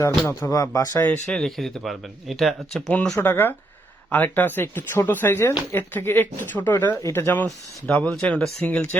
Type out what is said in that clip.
পারবেন অথবা বাসায় এসে রেখে দিতে পারবেন। এটা হচ্ছে 1500 টাকা। আরেকটা আছে একটু ছোট সাইজের, এর থেকে একটু ছোট। এটা যেমন ডাবল চেন, ওটা সিঙ্গেল চেন।